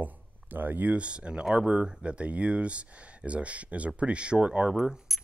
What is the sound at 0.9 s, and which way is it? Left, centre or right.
Speech, right.